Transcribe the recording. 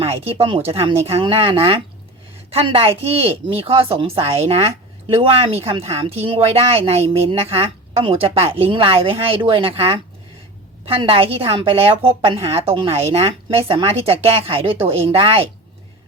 ม่ๆ ที่ป้าหมูจะทำในครั้งหน้านะ ท่านใดที่มีข้อสงสัยนะ หรือว่ามีคำถามทิ้งไว้ได้ในเม้นต์นะคะป้าหมูจะแปะลิงก์ไลน์ไว้ให้ด้วยนะคะ ท่านใดที่ทำไปแล้วพบปัญหาตรงไหนนะ ไม่สามารถที่จะแก้ไขด้วยตัวเองได้